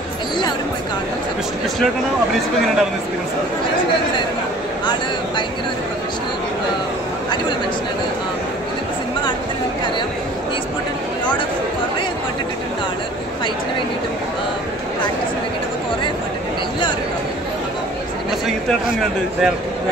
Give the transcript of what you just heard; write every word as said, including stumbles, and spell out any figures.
എല്ലാവരും പോയി കാണണം. വിഷ്ണുവേട്ടനെ അഭിനയിച്ചപ്പോൾ എങ്ങനെ ഉണ്ടായിരുന്നു എക്സ്പീരിയൻസ്? എക്സ്പീരിയൻസ് ആയിരുന്നു. ആള് ഭയങ്കര ഒരു പ്രൊഫഷണൽ, അടിപൊളി മനുഷ്യനാണ്. ആ, ഇതിപ്പോൾ സിനിമ കാണുമ്പോൾ തന്നെ നിങ്ങൾക്കറിയാം, he's put lot of കുറേ എഫേർട്ട് ഇട്ടിട്ടുണ്ട് ആള്. ഫൈറ്റിന് വേണ്ടിയിട്ടും പ്രാക്ടീസിന് വേണ്ടിയിട്ടൊക്കെ കുറേ എഫേർട്ട് ഇട്ടിട്ടുണ്ട് എല്ലാവരും കേട്ടോ. അപ്പോൾ ശ്രീത്തേട്ടൻ എങ്ങനെയുണ്ട് ഡയറക്ടർ?